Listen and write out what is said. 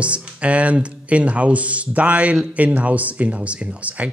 And in-house dial, in-house, in-house, in-house.